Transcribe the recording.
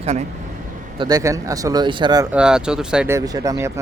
এখানে। তো দেখেন আসলে ইশারার চতুর্থ সাইডে বিষয়টা আমি আপনার।